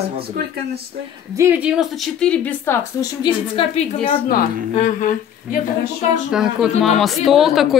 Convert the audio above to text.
Сколько она стоит? 9,94 без таксы. В общем, 10 с копейками одна. Ага. Я потом покажу. Так, вот мама стол такой.